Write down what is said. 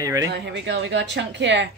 Are you ready? Oh, here we go. We got a chunk here.